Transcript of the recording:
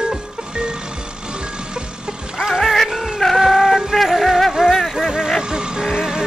Verhindern!